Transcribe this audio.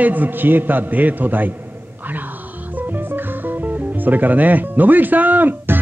えず消えたデート代。あら、そうですか。それからね、信之さん。